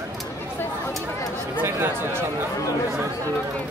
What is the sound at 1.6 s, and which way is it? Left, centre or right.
Speech, right.